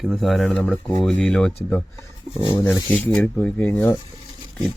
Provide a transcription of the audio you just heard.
സാധനമാണ് നമ്മുടെ കോലി ലോച്ച് കേട്ടോ. ഓ, ഇടയ്ക്കേക്ക് കയറി പോയി കഴിഞ്ഞാൽ.